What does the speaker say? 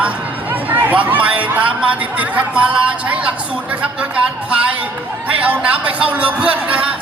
วังใหม่ตามมาติดๆครับมาลาใช้หลักสูตรนะครับ โดยการพายให้เอาน้ำไปเข้าเรือเพื่อนนะฮะ.